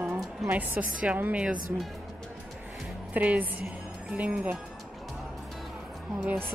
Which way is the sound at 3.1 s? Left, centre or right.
Right.